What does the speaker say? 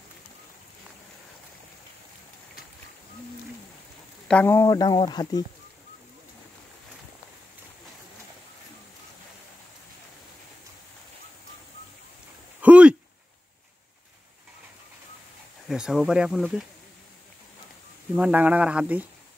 ডাঙৰ ডাঙৰ হাতী। হুই, চাব পাৰে আপোনালোকে ইমান ডাঙৰ ডাঙৰ হাতী।